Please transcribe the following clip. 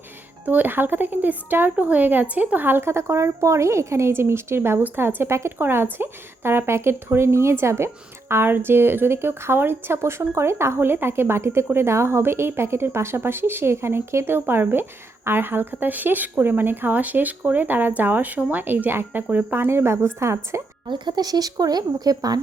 তো হালখাতা কিন্তু স্টার্টও হয়ে গেছে। তো হালখাতা করার পরে এখানে এই যে মিষ্টির ব্যবস্থা আছে, প্যাকেট করা আছে, তারা প্যাকেট ধরে নিয়ে যাবে। আর যে যদি কেউ খাওয়ার ইচ্ছা পোষণ করে তাহলে তাকে বাটিতে করে দেওয়া হবে। এই প্যাকেটের পাশাপাশি সে এখানে খেতেও পারবে। আর হালখাতা শেষ করে, মানে খাওয়া শেষ করে তারা যাওয়ার সময় এই যে একটা করে পানের ব্যবস্থা আছে। হালখাতা শেষ করে মুখে পান।